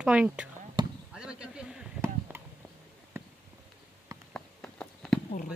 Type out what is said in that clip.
Point.